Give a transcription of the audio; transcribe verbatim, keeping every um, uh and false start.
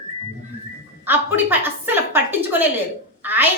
అప్పుడు ప- అస్సలు పట్టించుకోనే లేదు ఆయన.